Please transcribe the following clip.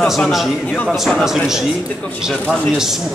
Nas różni, wie pan, co nas różni? Że pan nie słucha.